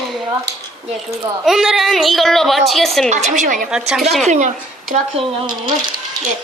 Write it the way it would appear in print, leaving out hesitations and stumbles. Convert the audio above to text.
예, 그거. 오늘은 이걸로 마치겠습니다. 아, 잠시만요. 아, 잠시만. 드라큘 형님은 예.